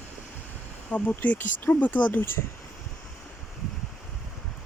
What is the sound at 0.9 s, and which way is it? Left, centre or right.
Speech, left.